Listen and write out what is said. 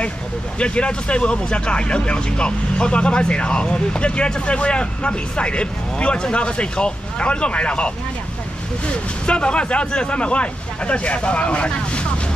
你今仔这细尾我无啥佮意，咱平常时讲，好大较歹势啦吼。你今仔这细尾啊，那袂使咧，比我正头较细箍。来，我你讲来啦吼。300块谁要吃的？300块，来，倒起来300块来。